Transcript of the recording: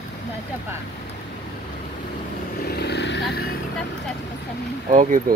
Nggak ada, Pak. Tapi kita bisa dipesanin. Oh gitu.